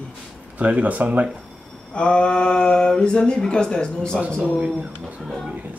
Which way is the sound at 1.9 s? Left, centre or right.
Left.